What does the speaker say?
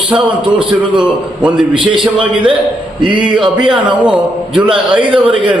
ಉತ್ಸಾಹವನ್ನು ತೋರಿಸಿರುವುದು ಒಂದು ವಿಶೇಷವಾಗಿದೆ. ಈ ಅಭಿಯಾನವು ಜುಲೈ 5ರವರೆಗೆ.